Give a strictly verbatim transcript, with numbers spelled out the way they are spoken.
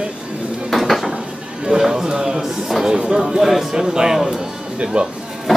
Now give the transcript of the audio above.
Third place, hundred dollars. You did well.